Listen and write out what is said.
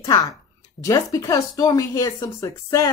TikTok. Just because Stormi had some success.